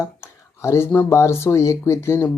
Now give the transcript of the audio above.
હારીજમાં 1221 લઈને.